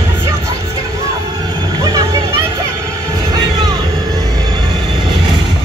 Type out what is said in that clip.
The fuel tank's gonna blow! We're not gonna make it! Hang on!